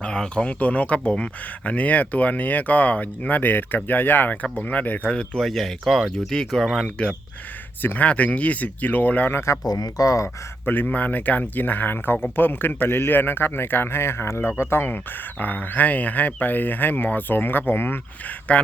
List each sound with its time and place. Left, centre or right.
0.0 s a sound: centre
0.4 s speech: left
5.4 s speech: centre
6.1 s speech: centre
7.8 s speech: left
8.0 s speech: left
10.7 s a man's voice: left
14.8 s speech: left
18.5 s speech: left